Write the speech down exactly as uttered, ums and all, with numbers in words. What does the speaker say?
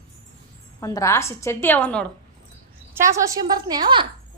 ಒಂದು ರಾಶಿ ಚಡ್ಡಿ ಅವ ನೋಡು. ಚಾ ಸೋಸ್ಕೊಂಬರ್ತೀನಿ ಅವ.